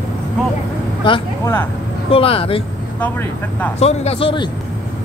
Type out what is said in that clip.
Coke. Hah? Cola. Cola đi. Strawberry, Fanta. Sorry, dah sorry.